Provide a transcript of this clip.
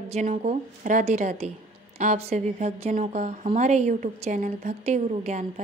भक्तजनों को राधे राधे। आप सभी भक्तजनों का हमारे YouTube channel भक्ति गुरु ज्ञान पर।